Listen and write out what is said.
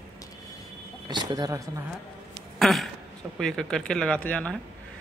इसको इधर रखना है, सबको एक एक करके लगाते जाना है।